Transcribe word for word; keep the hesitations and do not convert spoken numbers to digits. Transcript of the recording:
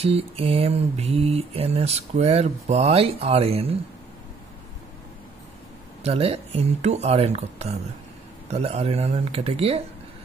M V N square by R N, তাহলে into আর N করতে হবে। তাহলে আর এন আর এন কেটে গিয়ে।